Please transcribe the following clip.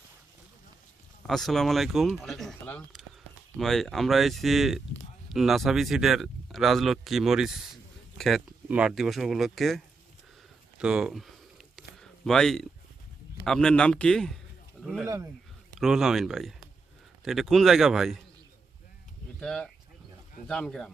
আসসালামু আলাইকুম। ওয়ালাইকুম আসসালাম। ভাই, আমরা এসেছি নাসাবি সিডের রাজলক্ষ্মী মরিচ ক্ষেত মাঠ দিবস উপলক্ষে। তো ভাই, আপনার নাম কি? রুহুল আমিন ভাই। তো এটা কোন জায়গা ভাই? এটা জামগ্রাম।